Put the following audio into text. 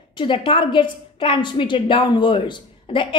to the targets transmitted downwards. The